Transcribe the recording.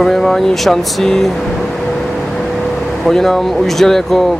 Proměňování šancí. Oni nám ujížděli jako